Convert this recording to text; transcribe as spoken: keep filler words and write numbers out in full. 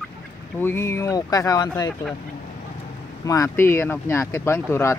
Wingi akeh kawan saya itu. Mati kena penyakit paling.